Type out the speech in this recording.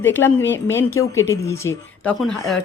দেখলাম মেন কেউ কেটে দিয়েছে। তখন।